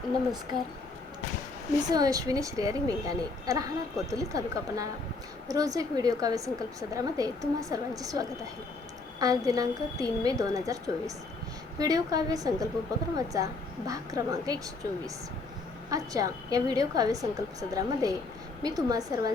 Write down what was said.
नमस्कार, मी सौ अश्विनी श्रीहरी मेंगाणे, राहणार कोतोली, तालुका पन्हाळा. रोज एक व्हिडिओ काव्य संकल्प सदरामध्ये तुम्हा सर्वांचे स्वागत आहे. आज दिनांक 3 मे 2024. व्हिडिओ काव्य संकल्प उपक्रमाचा भाग क्रमांक 124. आजच्या या व्हिडिओ काव्य संकल्प सदरामध्ये मी तुम्हा सर्वांना.